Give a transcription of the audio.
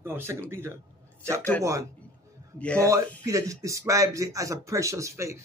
No, 2 Peter chapter 1. Yes. Peter describes it as a precious faith.